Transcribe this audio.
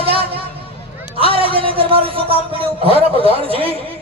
આ રાજાની અંદર મારું શું કામ પડ્યું? અરે પ્રધાનજી.